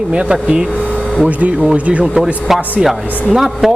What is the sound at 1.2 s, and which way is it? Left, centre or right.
Speech, right.